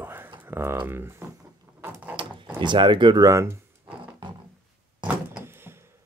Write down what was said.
He's had a good run.